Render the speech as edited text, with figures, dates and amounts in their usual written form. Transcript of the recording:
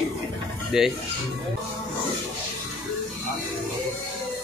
Đi.